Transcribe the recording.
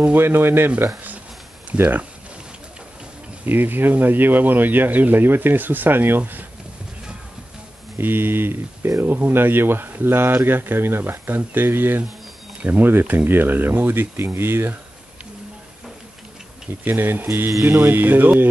Muy bueno en hembras. Ya. Y fíjate, una yegua, bueno, ya la yegua tiene sus años, pero es una yegua larga, camina bastante bien. Es muy distinguida la yegua. Muy distinguida. Y tiene 22.